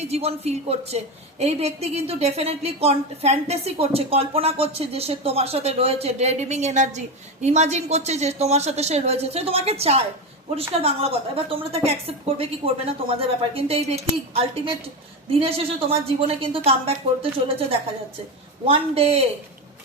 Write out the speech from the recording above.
জীবন feel করছে। এই ব্যক্তি কিন্তু ডেফিনেটলি ফ্যান্টাসি করছে, কল্পনা করছে যে সে তোমার সাথে রয়েছে, ডেড্রিমিং এনার্জি, ইমাজিন করছে যে তোমার সাথে সে রয়েছে, সে তোমাকে চায়, পরিষ্কার বাংলা কথা। এবার তোমরা তাকে অ্যাকসেপ্ট করবে কি করবে না তোমাদের ব্যাপার, কিন্তু এই ব্যক্তি আলটিমেট দিনের শেষে তোমার জীবনে কিন্তু কাম ব্যাক করতে চলেছে দেখা যাচ্ছে ওয়ান ডে।